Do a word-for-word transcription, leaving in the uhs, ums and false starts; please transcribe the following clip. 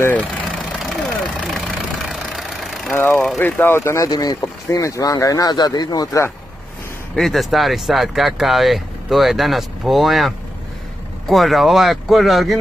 Evo ovo, vidite auto ne dimi, snimit ću vam ga i nazad iznutra. Vidite stari sat kakav je, to je danas pojam. Koža, ova je koža originalna.